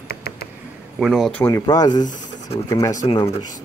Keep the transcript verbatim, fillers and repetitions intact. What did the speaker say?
Win all twenty prizes so we can match the numbers.